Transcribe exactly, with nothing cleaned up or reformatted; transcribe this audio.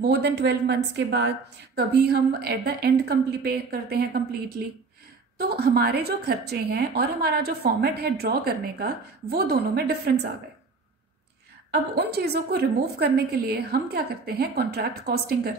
More than twelve months के बाद, कभी हम eight the end complete पे करते हैं कम्प्लीटली। तो हमारे जो खर्चे हैं और हमारा जो फॉर्मेट है ड्रॉ करने का, वो दोनों में डिफरेंस आ गए। अब उन चीज़ों को रिमूव करने के लिए हम क्या करते हैं, कॉन्ट्रैक्ट कॉस्टिंग करते।